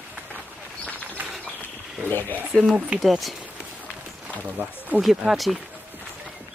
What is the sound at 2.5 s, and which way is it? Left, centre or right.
Speech, centre.